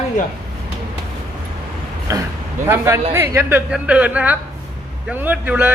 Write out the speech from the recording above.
เดียว ทำกันนี่ยันดึกยันดื่นนะครับ ยังมืดอยู่เลย